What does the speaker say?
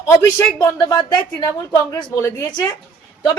অভিষেক বন্দ্যোপাধ্যায় তৃণমূল কংগ্রেস বলে দিয়েছে। তবে।